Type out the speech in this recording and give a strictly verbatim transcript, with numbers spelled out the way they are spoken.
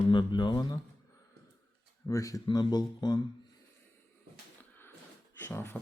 Мебльована. Вихід на балкон. Шафа.